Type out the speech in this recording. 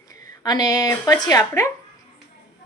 અને પછી આપણે.